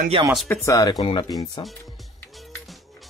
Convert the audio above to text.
Andiamo a spezzare con una pinza.